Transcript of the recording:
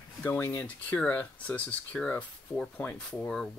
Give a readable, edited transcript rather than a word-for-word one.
Going into Cura, so this is Cura 4.4.